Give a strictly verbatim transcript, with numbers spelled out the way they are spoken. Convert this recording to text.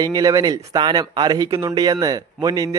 ഇലവനിൽ സ്ഥാനം അർഹിക്കുന്നുണ്ട് എന്ന് മുൻ ഇന്ത്യൻ.